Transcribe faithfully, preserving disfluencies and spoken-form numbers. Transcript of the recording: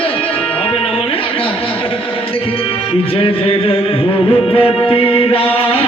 হবে না মানে? দেখি। জয় জয় রঘুপতি।